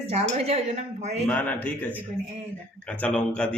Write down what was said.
ঝাল হয়ে যায়, ওই জন্য আমি ভয়ে না না, ঠিক আছে। এই দেখো। কাঁচা লঙ্কা।